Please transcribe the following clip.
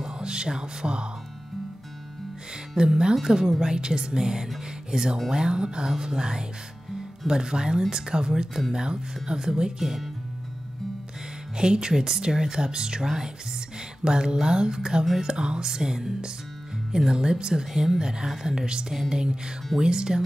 Shall fall. The mouth of a righteous man is a well of life, but violence covereth the mouth of the wicked. Hatred stirreth up strifes, but love covereth all sins. In the lips of him that hath understanding, wisdom.